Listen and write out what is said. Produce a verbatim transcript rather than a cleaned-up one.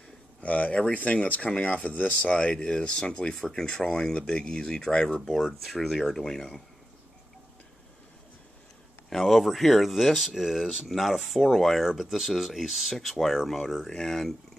Uh, everything that's coming off of this side is simply for controlling the Big Easy driver board through the Arduino. Now over here, this is not a four wire, but this is a six wire motor, and